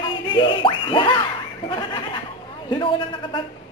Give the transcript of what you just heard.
Yeah. Sino unang nakatan?